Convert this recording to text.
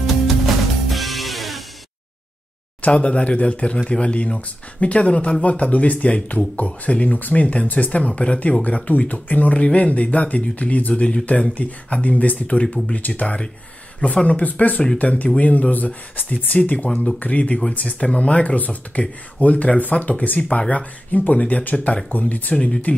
Ciao da Dario di Alternativa Linux. Mi chiedono talvolta dove stia il trucco, se Linux Mint è un sistema operativo gratuito e non rivende i dati di utilizzo degli utenti ad investitori pubblicitari. Lo fanno più spesso gli utenti Windows stizziti quando critico il sistema Microsoft che, oltre al fatto che si paga, impone di accettare condizioni di utilizzo.